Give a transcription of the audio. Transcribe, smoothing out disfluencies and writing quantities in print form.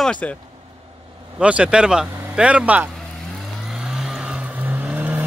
Είμαστε. Δώσε τέρμα. Τέρμα.